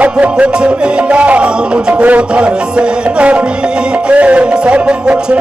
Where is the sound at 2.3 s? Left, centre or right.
Centre.